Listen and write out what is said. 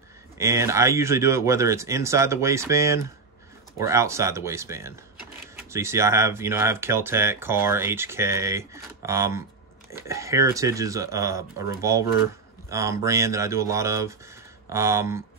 And I usually do it whether it's inside the waistband or outside the waistband. So you see I have, you know, I have Kel-Tec, Kahr, HK. Heritage is a revolver brand that I do a lot of.